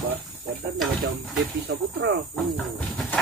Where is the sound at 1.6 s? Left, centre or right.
Right.